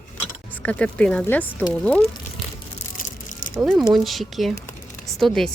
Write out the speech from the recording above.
Скатертина для столу. Лимончики 110.